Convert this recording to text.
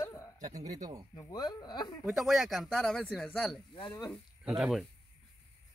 Échate un grito. No puedo. Ahorita voy a cantar a ver si me sale. Canta pues.